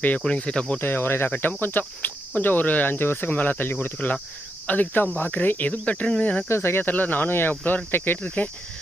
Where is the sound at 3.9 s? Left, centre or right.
Left.